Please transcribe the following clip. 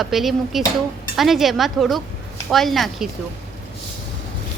તપેલી મૂકીશું અને જેમાં થોડુંક ઓઇલ નાખીશું.